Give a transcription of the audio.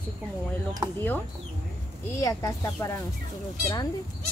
Así como él lo pidió. Y acá está para nosotros los grandes.